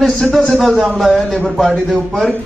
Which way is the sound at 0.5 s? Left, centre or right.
Centre.